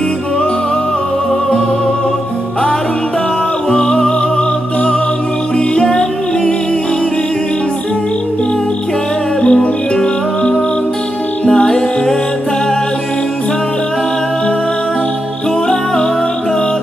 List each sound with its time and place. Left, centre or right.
3.7 s music: left
5.8 s music: centre
9.4 s music: left
11.4 s music: centre